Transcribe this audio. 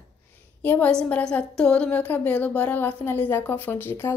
E após embaraçar todo o meu cabelo, bora lá finalizar com a fonte de calor.